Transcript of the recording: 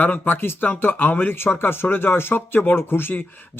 কারণ পাকিস্তান তো আওয়ামী লীগ সরকার সরে যাওয়ার সবচেয়ে বড় খুশি।